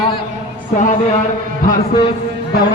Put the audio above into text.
Sahabear versus.